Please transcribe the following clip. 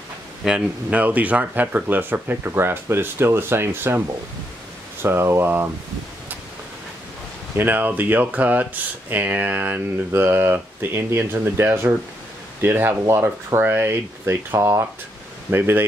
And no, these aren't petroglyphs or pictographs, but it's still the same symbol. So, you know, the Yokuts and the Indians in the desert did have a lot of trade. They talked. Maybe they